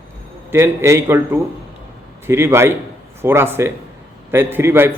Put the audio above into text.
Tan A equal to 3/4 আছে, তাই 3 by.